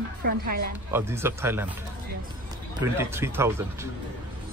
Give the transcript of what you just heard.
From Thailand. Oh, these are Thailand. Yes. 23,000.